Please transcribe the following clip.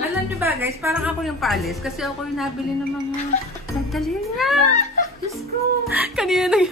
Alam niyo ba guys, parang ako yung paalis kasi ako yung nabili ng mga dadalhin niya. Diyos ko. Kanina.